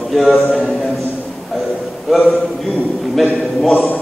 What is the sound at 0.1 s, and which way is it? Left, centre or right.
Speech, centre.